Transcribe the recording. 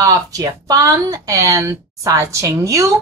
of Jie Fan and Tsai Cheng-yu.